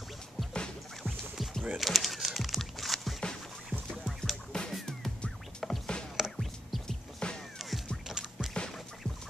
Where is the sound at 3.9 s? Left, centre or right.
Centre.